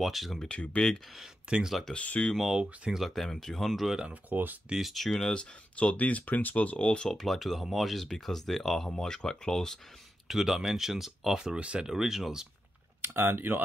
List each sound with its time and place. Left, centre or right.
0.0 s speech: centre
0.5 s speech: left
1.5 s speech: right
2.0 s speech: left
2.5 s speech: centre
3.2 s speech: centre
4.1 s speech: right
4.9 s speech: centre
5.3 s speech: left
7.2 s speech: centre
10.2 s speech: centre
11.3 s speech: right
11.9 s speech: centre
13.0 s speech: right